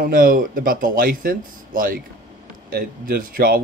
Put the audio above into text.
Don't know about the license. Like, does Jaw.